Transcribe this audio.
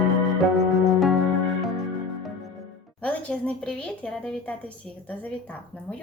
Величезний привіт! Я рада вітати всіх, хто завітав на мою